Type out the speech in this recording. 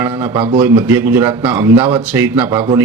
ભાગો હોય, મધ્ય ગુજરાતના અમદાવાદ સહિતના ભાગોની.